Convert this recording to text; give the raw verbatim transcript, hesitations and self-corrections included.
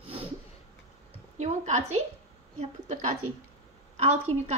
You want 가지? Yeah, put the 가지. I'll give you.